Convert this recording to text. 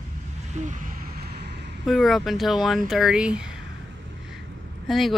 We were up until 1:30. I think.